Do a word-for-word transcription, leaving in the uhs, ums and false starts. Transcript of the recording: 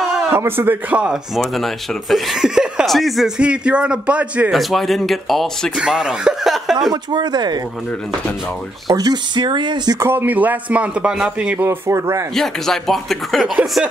How much did they cost? More than I should have paid. Yeah. Jesus, Heath, you're on a budget. That's why I didn't get all six bottoms. How much were they? four hundred and ten dollars. Are you serious? You called me last month about not being able to afford rent. Yeah, because I bought the grills.